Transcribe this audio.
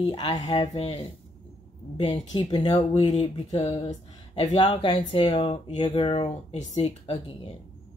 I haven't been keeping up with it because if y'all can't tell, your girl is sick again.